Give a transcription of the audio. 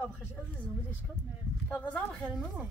بخش عزیزم، ولش کن. تا غذا بخریم ماما.